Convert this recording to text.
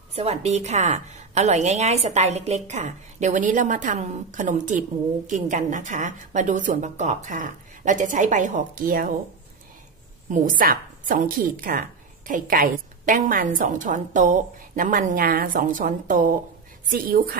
สวัสดีค่ะ อร่อยง่ายๆสไตล์เล็กๆค่ะ เดี๋ยววันนี้เรามาทำขนมจีบหมูกินกันนะคะ มาดูส่วนประกอบค่ะ เราจะใช้ใบห่อเกี๊ยว หมูสับ2ขีดค่ะ ไข่ไก่ แป้งมัน2ช้อนโต๊ะ น้ำมันงา2ช้อนโต๊ะ ซีอิ๊วข